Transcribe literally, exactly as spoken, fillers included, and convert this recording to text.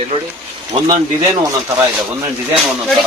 ನೋಡಿ, ಒಂದೊಂದು ಡಿಸೈನ್ ಒಂದೊಂದ್ ತರ ಇದೆ, ಒಂದೊಂದು ಡಿಸೈನ್ ಒಂದೊಂದ್ ತರ.